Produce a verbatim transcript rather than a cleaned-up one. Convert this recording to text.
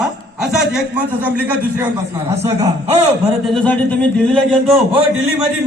असाच एक माणसं संपली का दुसऱ्या बसणार. असं का? हो. बरं, त्याच्यासाठी तुम्ही दिल्लीला गेलतो? हो, दिल्लीमध्ये.